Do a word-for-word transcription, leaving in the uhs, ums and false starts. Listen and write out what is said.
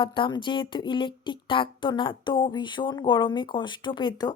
যেহেতু ইলেকট্রিক থাকতো না, তো ভীষণ গরমে কষ্ট পেত।